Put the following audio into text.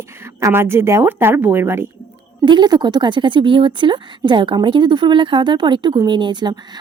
আমার যে দেওর তার বউয়ের বাড়ি। দেখলে তো কত কাছাকাছি বিয়ে হচ্ছিল। যাই হোক, আমরা কিন্তু দুপুরবেলা খাওয়া দাওয়ার পর একটু ঘুমিয়ে নিয়েছিলাম।